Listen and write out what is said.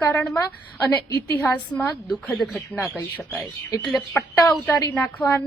રાજકારણમાં અને ઇતિહાસમાં દુઃખદ ઘટના કહી શકાય. એટલે પટ્ટા ઉતારી નાખવા.